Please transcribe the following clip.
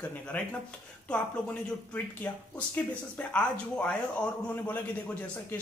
करने का, राइट ना। तो आप लोगों ने जो ट्वीट किया उसके बेसिस पे आज वो आए और उन्होंने बोला कि देखो जैसा कि